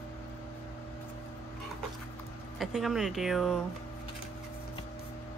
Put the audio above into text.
I think I'm gonna do